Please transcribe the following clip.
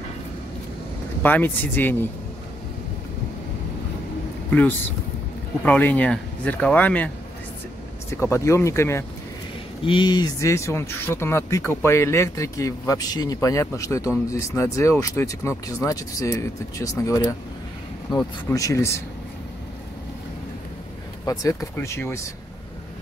Память сидений. Плюс управление зеркалами, стеклоподъемниками. И здесь он что-то натыкал по электрике. Вообще непонятно, что это он здесь наделал, что эти кнопки значат все, это, честно говоря. Ну вот, включились. Подсветка включилась.